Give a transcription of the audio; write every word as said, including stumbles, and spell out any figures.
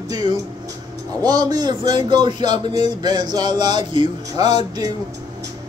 Do. I wanna be a friend, go shopping in the pants. I like you, I do.